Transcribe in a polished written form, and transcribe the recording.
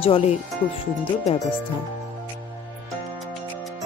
জলের খুব সুন্দর ব্যবস্থা।